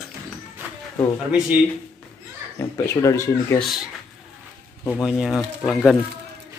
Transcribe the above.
Tuh. Permisi. Nyampe sudah di sini guys. Rumahnya pelanggan.